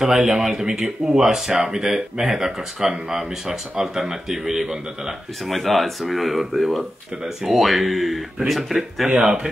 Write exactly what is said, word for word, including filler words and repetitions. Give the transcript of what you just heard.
Välja mõelda mingi uue asja, mida mehed hakkaks kandma, mis oleks alternatiiv ülikondadele. Issand, ma ei taha, et sa minu juurde jõuad. Edasi. Oi, see on britt, jah. Jaa.